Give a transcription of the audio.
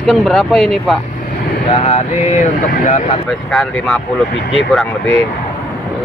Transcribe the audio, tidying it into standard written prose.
Kan berapa ini, Pak? Sehari untuk jalan habiskan 50 biji kurang lebih.